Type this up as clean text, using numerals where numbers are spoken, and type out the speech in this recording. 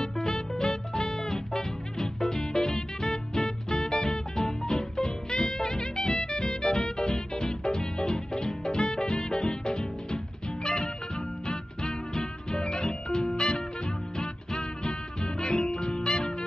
(no speech)